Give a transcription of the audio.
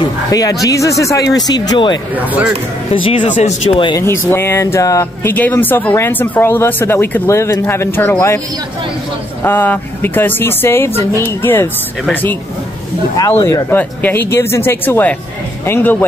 But yeah, Jesus is how you receive joy. Because Jesus is joy, and He gave himself a ransom for all of us so that we could live and have eternal life. Because he saves and he gives. Because he, hallelujah. But yeah, he gives and takes away. And away.